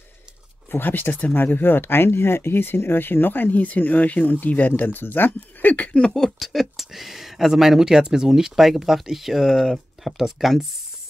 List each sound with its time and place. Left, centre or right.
0.7 s speech: left
5.9 s speech: centre